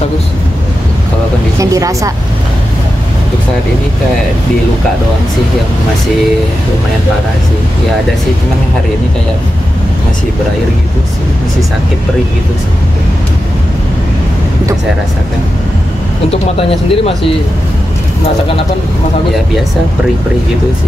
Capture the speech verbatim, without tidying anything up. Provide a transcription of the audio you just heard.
Agus? Kalau kondisi yang dirasa? Untuk saat ini kayak di luka doang sih yang masih lumayan parah sih. Ya ada sih, cuman hari ini kayak masih berair gitu sih, masih sakit perih gitu sih. Untuk yang saya rasakan. Untuk matanya sendiri masih merasakan apa, Mas Agus? Ya biasa perih-perih gitu sih.